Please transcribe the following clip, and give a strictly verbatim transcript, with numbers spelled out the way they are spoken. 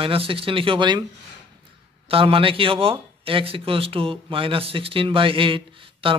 minus sixteen লিখিব পাৰিম। তাৰ মানে কি হ'ব? X equals to minus sixteen by eight। তাৰ।